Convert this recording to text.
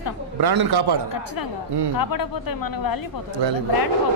బ్రాండ్ని కాపాడాలి. ఖచ్చితంగా. కాపాడకపోతే మనకు వాల్యూ పోతుంది, బ్రాండ్ పోతుంది.